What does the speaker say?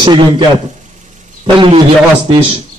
Közösségünket, felülírja azt is,